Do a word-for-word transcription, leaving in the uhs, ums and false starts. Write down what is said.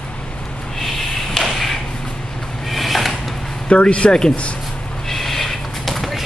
thirty seconds.